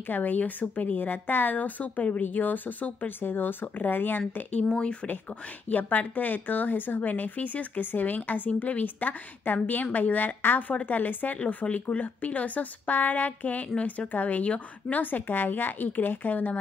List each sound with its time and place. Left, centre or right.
0.1 s a woman's voice: left
4.7 s speech: left
5.7 s a woman's voice: left